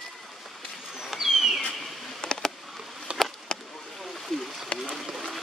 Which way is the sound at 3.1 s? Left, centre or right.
Right.